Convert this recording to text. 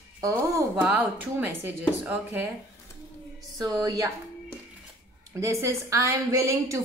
Oh wow, two messages. Okay. So yeah, this is I'm willing to